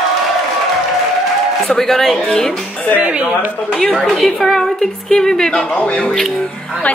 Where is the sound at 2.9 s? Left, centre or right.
Right.